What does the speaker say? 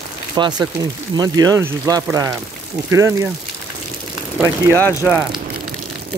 Mande anjos lá para a Ucrânia, para que haja